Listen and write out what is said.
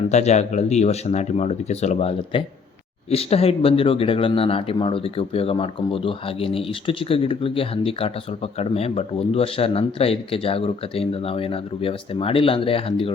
ಅಂಥ ಜಾಗಗಳಲ್ಲಿ ಈ ವರ್ಷ ನಾಟಿ ಮಾಡೋದಕ್ಕೆ ಸುಲಭ ಆಗುತ್ತೆ. ಇಷ್ಟು ಹೈಟ್ ಬಂದಿರೋ ಗಿಡಗಳನ್ನು ನಾಟಿ ಮಾಡೋದಕ್ಕೆ ಉಪಯೋಗ ಮಾಡ್ಕೊಬೋದು. ಹಾಗೆಯೇ ಇಷ್ಟು ಚಿಕ್ಕ ಗಿಡಗಳಿಗೆ ಹಂದಿ ಕಾಟ ಸ್ವಲ್ಪ ಕಡಿಮೆ. ಬಟ್ ಒಂದು ವರ್ಷ ನಂತರ ಇದಕ್ಕೆ ಜಾಗರೂಕತೆಯಿಂದ ನಾವು ಏನಾದರೂ ವ್ಯವಸ್ಥೆ ಮಾಡಿಲ್ಲ ಅಂದರೆ ಹಂದಿಗಳು.